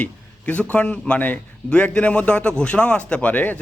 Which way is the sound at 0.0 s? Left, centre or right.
Left.